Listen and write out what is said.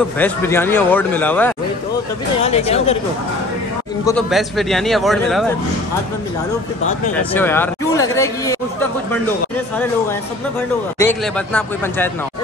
तो best biryani award मिला हुआ है। वही तो, तभी तो यहाँ लेके आया हूँ तेरे को। इनको तो बेस्ट बिरयानी अवार्ड मिला हुआ है। हाथ में मिला लो फिर बाद में। कैसे हो यार? क्यों लग रहा है कि ये कुछ ना कुछ बंद होगा? इतने सारे लोग आए, सब में बंद होगा। देख ले बस ना, कोई पंचायत ना हो।